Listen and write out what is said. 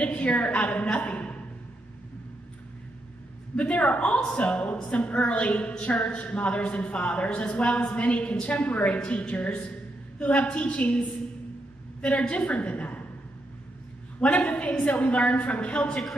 Appear out of nothing. But there are also some early church mothers and fathers, as well as many contemporary teachers, who have teachings that are different than that. One of the things that we learn from Celtic